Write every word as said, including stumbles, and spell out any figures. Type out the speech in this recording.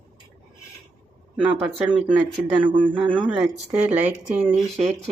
నా పచ్చడి మీకు నచ్చిద్ది అనుకుంటున్నాను. నచ్చితే లైక్ చేయండి, షేర్ చేయండి.